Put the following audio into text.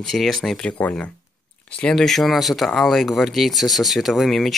Интересно и прикольно. Следующий у нас это алые гвардейцы со световыми мечами.